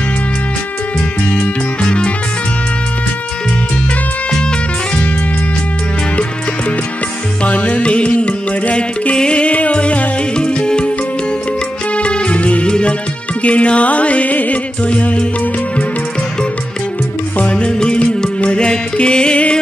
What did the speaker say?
පණමින්ම රැක්කේ ඔයයි, මිහිරක් ගෙනාවේ ඔයයි. පණමින්ම රැක්කේ.